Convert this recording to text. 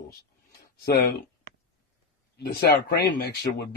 So the sour cream mixture would